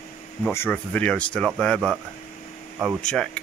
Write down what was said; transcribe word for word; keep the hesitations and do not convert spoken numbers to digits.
I'm not sure if the video is still up there, but I will check.